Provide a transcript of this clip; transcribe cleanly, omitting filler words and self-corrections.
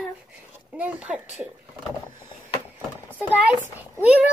And then part 2. So guys, we